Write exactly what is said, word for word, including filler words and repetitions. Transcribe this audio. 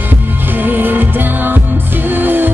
Came down to.